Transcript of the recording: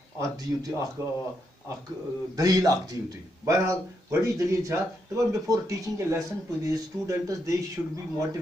اَتھ دِیِو تُہۍ اکھ دٔلیٖل اکھ دِیِو تُہۍ۔ بہرحال، گۄڈٕنِچ دٔلیٖل چھِ اَتھ، دَپان، before teaching a lesson to the students, they should be motivated.